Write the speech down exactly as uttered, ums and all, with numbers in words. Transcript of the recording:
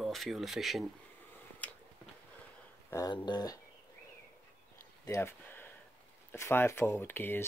More fuel efficient, and uh, they have five forward gears.